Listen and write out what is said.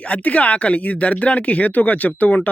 అతిగా ఆకలి ఇది దరిద్రానికి హేతువుగా చెప్తూ ఉంటారు.